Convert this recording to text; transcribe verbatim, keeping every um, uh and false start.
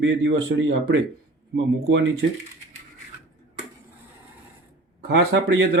બે દિવાસળી આપણે એમાં મૂકવાની છે. ખાસ આપણે યાદ.